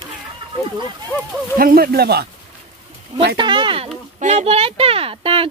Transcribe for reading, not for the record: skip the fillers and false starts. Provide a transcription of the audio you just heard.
ทั้งหมดเลยบ่ บ่ตา เราบ่ได้ตา ตา